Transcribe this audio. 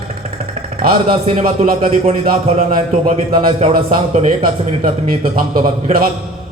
अर्धा सिनेमा तुला कधी कोणी दाखवला नाही, तो बघितला नाही, तेवढा सांगतो ना. एकाच मिनिटात मी इथं थांबतो. बघ इकडे बघ.